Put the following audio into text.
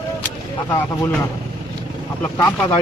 आता आता बोलू नका, आपलं काम पाच.